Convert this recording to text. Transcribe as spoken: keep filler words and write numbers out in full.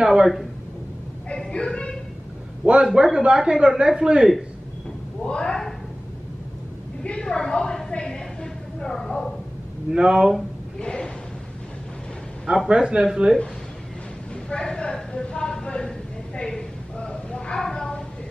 Not working. Excuse me? Well, it's working, but I can't go to Netflix. What? You get the remote and say Netflix into the remote. No. Yes. I press Netflix. You press the, the top button and say, uh, well, I don't know.